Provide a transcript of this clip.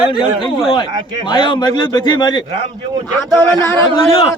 થઈ ગયું હોય માયા મગલે બધી મારી. રામ જેવો છે. આ તો નારાજ.